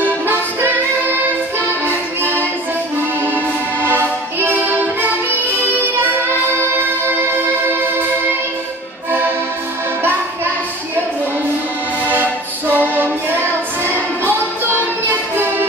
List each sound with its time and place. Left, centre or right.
0.0 s music: right
1.9 s music: right
3.8 s music: right
12.1 s music: right